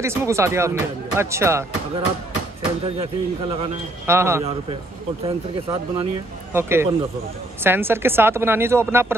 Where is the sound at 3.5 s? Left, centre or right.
Centre.